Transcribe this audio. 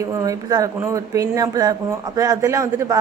இப்படி தான் இருக்கணும், ஒரு பெண்ணாக இப்படி தான் இருக்கணும். அப்போ அதெல்லாம் வந்துட்டு.